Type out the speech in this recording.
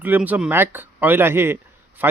पेट्रोलियमचं Mac oil आहे.